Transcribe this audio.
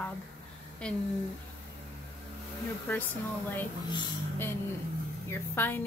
In your personal life, in your finances.